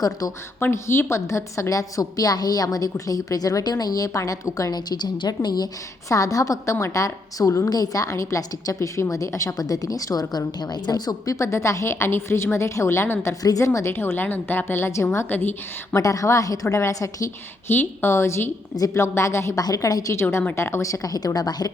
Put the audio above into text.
करतो, पण ही पद्धत सगळ्यात सोपी आहे. यामध्ये कुठलेही प्रिझर्वेटिव्ह नाही आहे, पाण्यात उकळण्याची झंझट नाही आहे. साधा फक्त मटार सोलून घ्यायचा आणि प्लास्टिकच्या पिशवीमध्ये अशा पद्धतीने स्टोअर करून ठेवायचा. एकदम सोपी पद्धत आहे. आणि फ्रीजमध्ये ठेवल्यानंतर, फ्रीझरमध्ये ठेवल्यानंतर आपल्याला जेव्हा कधी मटार हवा आहे थोड्या वेळासाठी ही जी झिपलॉक बॅग आहे बाहेर काढायची, जेवढा मटार आवश्यक आहे तेवढा बाहेर.